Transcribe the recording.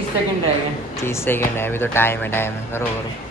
30 second रह गए। 30 second है अभी तो, टाइम है, टाइम है, करो करो।